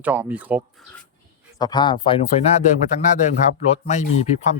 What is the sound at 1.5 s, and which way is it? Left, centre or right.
Speech, centre.